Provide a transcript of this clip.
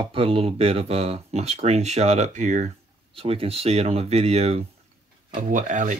I'll put a little bit of my screenshot up here so we can see it on a video of what